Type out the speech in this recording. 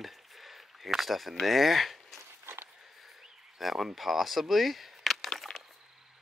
Here's stuff in there. That one possibly.